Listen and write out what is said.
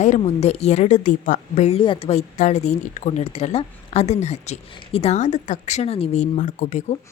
ರಾಯರ ಮುಂದೆ 2 ದೀಪ ಬೆಳ್ಳಿ ಅಥವಾ ಹಿತ್ತಾಳೆದೇನು ಇಟ್ಕೊಂಡಿರ್ತೀರಲ್ಲ ಅದನ್ನು ಹಚ್ಚಿ. ಇದಾದ ತಕ್ಷಣ ನೀವೇನು ಮಾಡ್ಕೋಬೇಕು?